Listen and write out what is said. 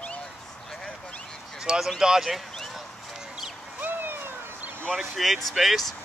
So as I'm dodging, you want to create space.